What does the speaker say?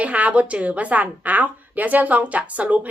หาบ่เจอว่าซั่นเอ้าเดี๋ยวเซียนซองจะสรุปให้